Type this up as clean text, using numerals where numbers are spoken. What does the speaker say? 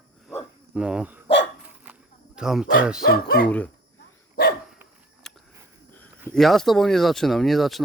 No. Tam też są chmury. Ja z tobą nie zaczynam, nie zaczynam.